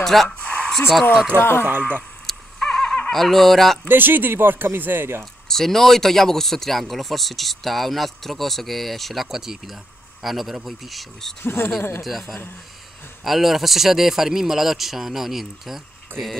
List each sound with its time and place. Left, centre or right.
0.0 s a sound: centre
1.3 s speech: left
1.7 s speech: right
2.2 s a sound: centre
3.1 s speech: centre
3.8 s speech: right
5.2 s speech: centre
11.4 s speech: left
12.0 s speech: centre